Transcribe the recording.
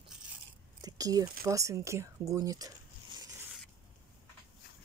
Такие пасынки гонит.